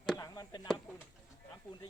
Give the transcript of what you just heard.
ข้างหลังมันเป็นน้ำปูนน้ำปูนที่